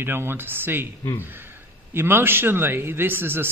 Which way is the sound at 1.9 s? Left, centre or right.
Right.